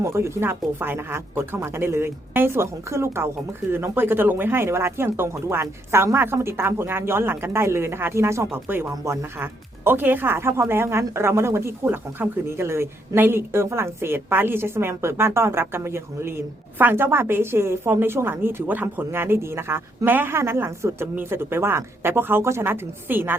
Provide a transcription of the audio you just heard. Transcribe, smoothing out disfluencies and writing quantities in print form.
หมดก็อยู่ที่หน้าโปรไฟล์นะคะ กดเข้ามากันได้เลย ในส่วนของคลื่นลูกเก่าของเมื่อคืนน้องเป้ยก็จะลงไว้ให้ในเวลาเที่ยงตรงของทุกวัน สามารถเข้ามาติดตามผลงานย้อนหลังกันได้เลยนะคะ ที่หน้าช่องเป่าเป้ยวางบอลนะคะ โอเคค่ะ ถ้าพร้อมแล้วงั้นเรามาเริ่มกันที่คู่หลักของค่ำคืนนี้กันเลย ในลีกเอิงฝรั่งเศส ปารีสแซงต์แชร์แมงเปิดบ้านต้อนรับการมาเยือนของลีน ฝั่งเจ้าบ้านเปแอสเชฟอร์มในช่วงหลังนี้ถือว่าทำผลงานได้ดีนะคะ แม้ 5 นัดหลังสุดจะมีสะดุดไปบ้าง แต่พวกเขาก็ชนะถึง 4 นัด